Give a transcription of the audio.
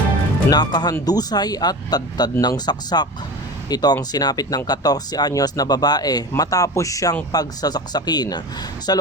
Nakahandusay at tadtad ng saksak. Ito ang sinapit ng 14 anyos na babae matapos siyang pagsasaksakin sa